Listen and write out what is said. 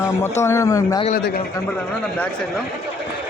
మొత్తం అన్ని కూడా మనకి మేకలు అయితే కనపడతాయి నా బ్యాక్ సైడ్లో.